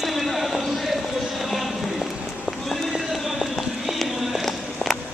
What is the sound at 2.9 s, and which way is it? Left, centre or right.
Run, centre.